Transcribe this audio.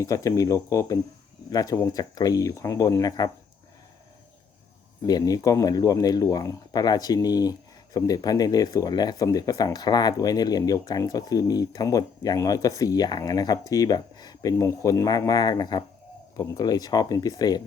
ก็จะมีโลโก้เป็นราชวงศ์จักรีอยู่ข้างบนนะครับ เหรียญนี้ก็เหมือนรวมในหลวงพระราชินี สมเด็จพระนเรศวรและสมเด็จพระสังฆราชไว้ในเหรียญเดียวกัน ก็คือมีทั้งหมดอย่างน้อยก็4อย่างนะครับ ที่แบบเป็นมงคลมากๆนะครับ ผมก็เลยชอบเป็นพิเศษ